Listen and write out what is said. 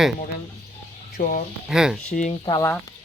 Model, চর, শিং, colour.